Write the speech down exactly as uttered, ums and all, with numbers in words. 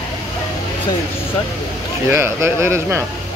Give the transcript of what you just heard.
Saying suck. Yeah, look, look at his mouth.